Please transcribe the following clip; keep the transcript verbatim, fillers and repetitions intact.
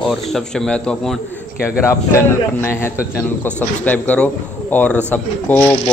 और सबसे महत्वपूर्ण कि अगर आप चैनल पर नए हैं तो चैनल को सब्सक्राइब करो और सबको।